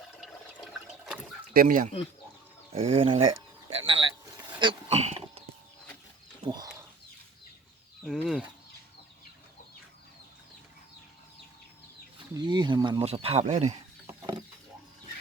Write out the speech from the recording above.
เต็มยัง เออ นั่นแหละ แบบนั้นแหละ อึ๊บ โอ้ เออ ยี่น้ำมันหมดสภาพแล้วนี่